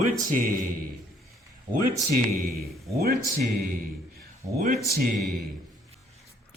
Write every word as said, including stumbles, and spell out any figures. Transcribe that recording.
옳지. 옳지. 옳지. 옳지.